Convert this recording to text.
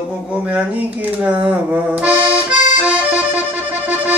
Poco me aniquilaba.